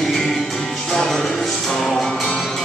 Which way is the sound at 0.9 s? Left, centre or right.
Centre.